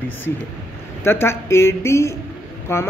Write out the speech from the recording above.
BC है तथा AD,